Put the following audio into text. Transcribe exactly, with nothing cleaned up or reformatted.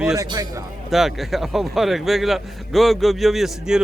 Jest, tak, oborek węgla. Gołąb gołębiowy jest.